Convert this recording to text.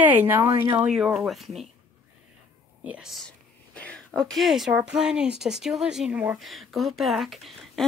Hey, now I know you're with me. Yes. Okay, so our plan is to steal the Xenomorph, go back,